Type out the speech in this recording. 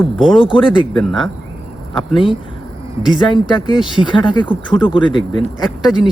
বড় করে দেখবেন না, আপনি ডিজাইনটাকে, শিখাটাকে খুব ছোট করে দেখবেন। একটা জিনিস।